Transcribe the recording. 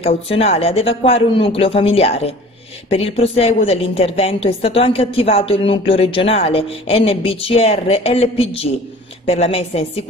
Cauzionale ad evacuare un nucleo familiare. Per il proseguo dell'intervento è stato anche attivato il nucleo regionale NBCR LPG per la messa in sicurezza.